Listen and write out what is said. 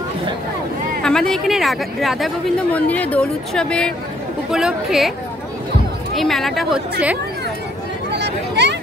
আমাদের এখানে রাধা গোবিন্দ মন্দিরে দোল উৎসবের উপলক্ষে এই মেলাটা হচ্ছে।